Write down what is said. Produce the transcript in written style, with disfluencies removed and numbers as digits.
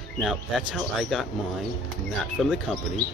Now, that's how I got mine, not from the company.